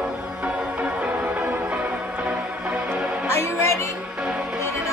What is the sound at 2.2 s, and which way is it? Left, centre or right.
Music, centre.